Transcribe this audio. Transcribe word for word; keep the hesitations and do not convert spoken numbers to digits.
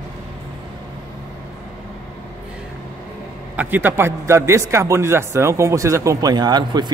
Aqui tá a parte da descarbonização, como vocês acompanharam, foi feita.